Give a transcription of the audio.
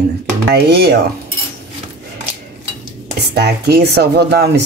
Aí, ó, está aqui, só vou dar uma